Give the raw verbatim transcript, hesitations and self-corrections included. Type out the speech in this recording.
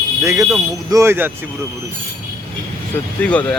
দেখে তো মুগ্ধ হয়ে যাচ্ছি পুরোপুরি, সত্যি কথা।